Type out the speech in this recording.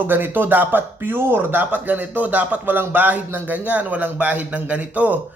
Ganito, dapat pure, dapat ganito, dapat walang bahid ng ganyan, walang bahid ng ganito.